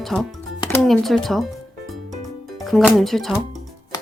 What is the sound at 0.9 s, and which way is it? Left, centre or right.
Speech, centre.